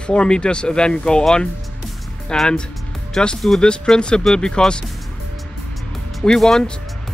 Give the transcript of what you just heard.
4 meters, then go on. And just do this principle, because we want